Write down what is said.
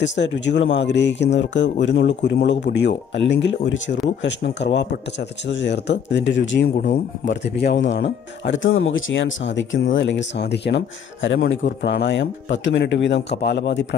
വ്യത്യസ്ത രുചികളും ആഗ്രഹിക്കുന്നവർക്ക് ഒരു നുള്ളു കുരുമുളക് പൊടിയോ അല്ലെങ്കിൽ ഒരു ചെറു കഷ്ണം കറുവാപ്പട്ട ചതച്ചതോ ചേർത്ത് ഇതിൻ്റെ രുചിയും ഗുണവും വർദ്ധിപ്പിക്കാവുന്നതാണ്. അടുത്തത് നമുക്ക് ചെയ്യാൻ സാധിക്കുന്നത് അല്ലെങ്കിൽ സാധിക്കണം അരമണിക്കൂർ പ്രാണായാമം, 10 മിനിറ്റ് വീതം കപാലഭാതി.